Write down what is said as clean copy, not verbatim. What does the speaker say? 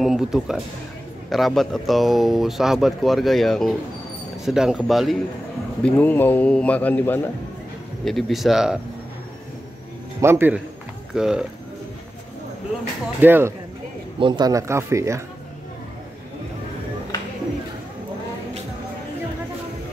Membutuhkan kerabat atau sahabat keluarga yang sedang ke Bali, bingung mau makan di mana, jadi bisa mampir ke Del Montana Cafe ya.